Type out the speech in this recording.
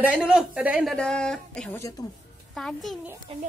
Dadain dulu, dadain, dadah. Awas jatuh. Tadi nih.